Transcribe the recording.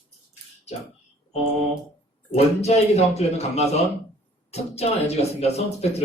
자, 원자핵에서 방출되는 감마선 특정한 에너지가 있습니다. 선 스펙트럼.